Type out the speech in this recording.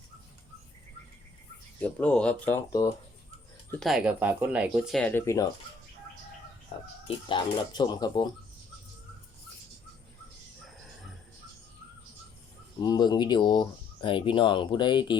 เกือบโลครับสองตัว สุดท้ายก็ฝากกดไลค์กดแชร์ด้วยพี่น้อง ครับติดตามรับชมครับผม เบิ่งวิดีโอให้พี่น้องผู้ใดที่